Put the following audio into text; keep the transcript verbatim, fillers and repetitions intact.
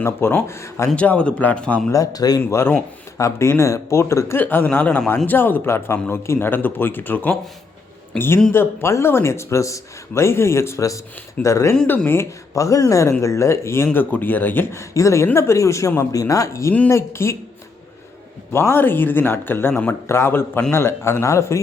போகிறோம். அஞ்சாவது பிளாட்ஃபார்மில் ட்ரெயின் வரும் அப்படின்னு போட்டிருக்கு. அதனால நம்ம அஞ்சாவது பிளாட்ஃபார்ம் நோக்கி நடந்து போய்கிட்டு இருக்கோம். இந்த பல்லவன் எக்ஸ்பிரஸ், வைகை எக்ஸ்பிரஸ் இந்த ரெண்டுமே பகல் நேரங்களில் இயங்கக்கூடிய ரயில். இதில் என்ன பெரிய விஷயம் அப்படின்னா, இன்னைக்கு வார இறுதி நாட்களில் நம்ம ட்ராவல் பண்ணலை, அதனால் ஃப்ரீ.